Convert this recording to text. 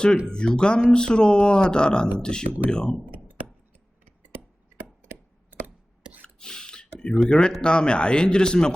유감스러워하다라는 뜻이고요. Regret 다음에 ing를 쓰면.